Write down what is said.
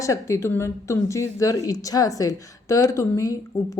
शक्ती तुमची जर इच्छा असेल तर तुम्ही.